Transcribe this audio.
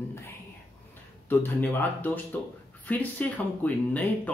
नहीं है। तो धन्यवाद दोस्तों, फिर से हम कोई नए।